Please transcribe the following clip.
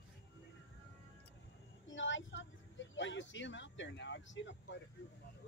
You know, I saw this video. But you see them out there now. I've seen quite a few of them on the